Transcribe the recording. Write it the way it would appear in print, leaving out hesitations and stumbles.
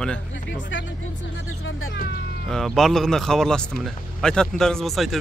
Міне. Өзбекстанның консулына да звондадым. Барлығына хабарласты, міне. Айтатындарыңыз болса, айта.